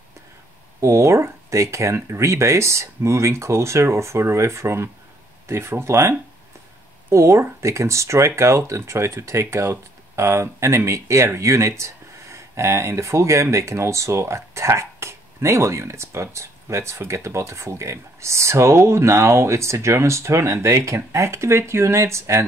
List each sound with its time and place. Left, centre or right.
0.7 s speech: right